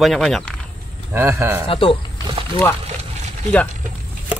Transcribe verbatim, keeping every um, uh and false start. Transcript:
Banyak-banyak. Satu, dua, tiga.